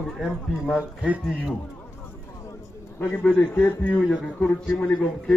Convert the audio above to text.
MP mag KPU. Magibedo e KPU nyaka koro chieng' mane gomb.